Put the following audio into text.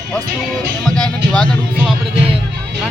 વસ્તુ એમાં કાંઈ નથી. વાગડ ઉત્સવ આપણે જે.